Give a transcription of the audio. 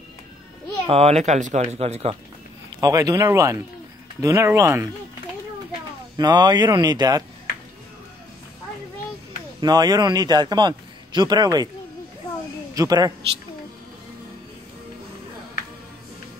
Yeah. Oh, let's go, let's go, let's go, let's go. Okay, do not run. Do not run. No, you don't need that. No, you don't need that. Come on. Jupiter, wait. Jupiter. Shh.